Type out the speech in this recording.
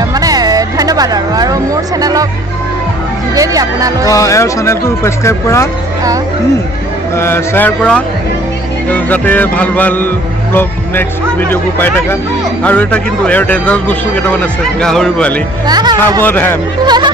মানে ধন্যবাদ আৰু মোৰ চেনেলক যোগেদি আপোনালৈ। এওঁৰ চেনেলটো ছাবস্ক্ৰাইব কৰা, শ্বেয়াৰ কৰা, যাতে ভাল ভাল ব্লগ নেক্সট ভিডিঅ'বোৰ পাই থাকা। আৰু এটা কিন্তু এওঁৰ ডেঞ্জাৰাছ বস্তু কেইটামান আছে, গাহৰি পোৱালি, সাৱধান।